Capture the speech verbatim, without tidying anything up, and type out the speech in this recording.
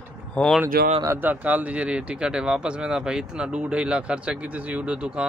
हुण जवान अद्धा कल दी जेह्ड़ी टिकट है वापस वेंदा भाई, इतना दो ढाई लाख खर्चा कीते सी उडो दुकान।